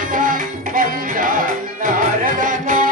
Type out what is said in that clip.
ಬಂದ ನಾರದ.